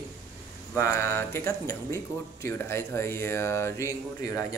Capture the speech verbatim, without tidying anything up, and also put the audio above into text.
Và cái cách nhận biết của triều đại thời uh, riêng của triều đại nhà.